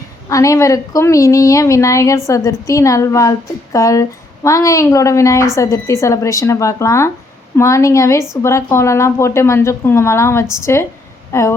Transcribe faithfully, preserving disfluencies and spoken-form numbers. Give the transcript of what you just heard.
அனைவருக்கும் இனிய விநாயகர் சதுர்த்தி நல்வாழ்த்துக்கள். வாங்க, எங்களோட விநாயகர் சதுர்த்தி செலப்ரேஷனை பார்க்கலாம். மார்னிங்காகவே சூப்பராக கோலம்லாம் போட்டு மஞ்சள் குங்குமம்லாம் வச்சுட்டு.